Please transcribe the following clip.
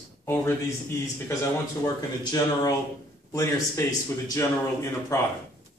Over these E's because I want to work in a general linear space with a general inner product.